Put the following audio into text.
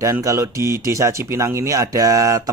Dan kalau di Desa Cipinang ini ada